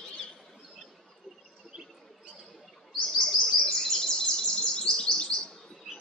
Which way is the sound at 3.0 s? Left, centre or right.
Left.